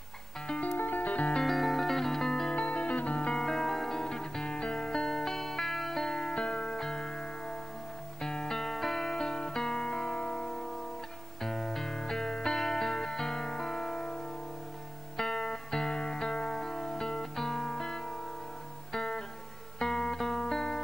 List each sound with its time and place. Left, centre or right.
0.7 s music: left
1.4 s music: centre
2.5 s music: left
3.3 s music: centre
9.0 s music: centre
11.4 s music: centre